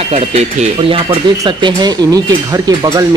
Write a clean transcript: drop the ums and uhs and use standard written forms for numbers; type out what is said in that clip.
करते थे। और यहाँ पर देख सकते हैं इन्हीं के घर के बगल में।